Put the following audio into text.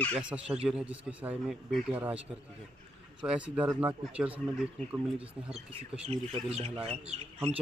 एक ऐसा शजर है जिसके साए में बेटियां राज करती है। तो ऐसी दर्दनाक पिक्चर्स हमें देखने को मिली जिसने हर किसी कश्मीरी का दिल बहलाया। हम।